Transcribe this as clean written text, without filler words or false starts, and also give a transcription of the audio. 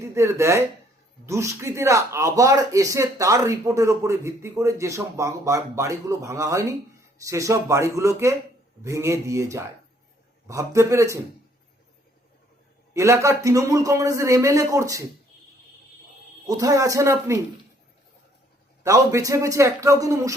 দেয়, দুষ্কৃতীরা আবার এসে তার রিপোর্টের ওপরে ভিত্তি করে যেসব বাড়িগুলো ভাঙা হয়নি সেসব বাড়িগুলোকে ভেঙে দিয়ে যায়। ভাবতে পেরেছেন? এলাকার তৃণমূল কংগ্রেসের এমএলএ করছে। কোথায় আছেন আপনি? তাও বেছে বেছে একটাও কিন্তু।